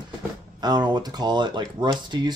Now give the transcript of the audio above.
I don't know what to call it, like rusty.